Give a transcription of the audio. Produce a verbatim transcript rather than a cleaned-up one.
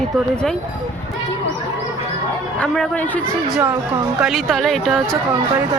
ভিতরে যাই। আমরা এখন এসেছি কঙ্কালীতলা, এটা হচ্ছে কঙ্কালীতলা।